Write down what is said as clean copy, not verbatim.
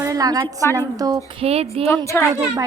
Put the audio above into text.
লাগাচ্ছিলাম। তো খেয়ে দিয়ে একটু ওদের।